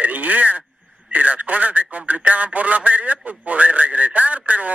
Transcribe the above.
Si las cosas se complicaban por la feria, pues poder regresar, pero.